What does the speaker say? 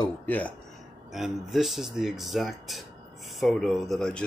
Oh, yeah. And this is the exact photo that I just